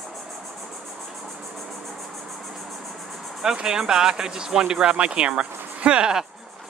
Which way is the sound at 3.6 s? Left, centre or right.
Centre.